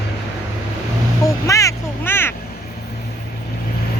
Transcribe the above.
ถูกมากถูกมาก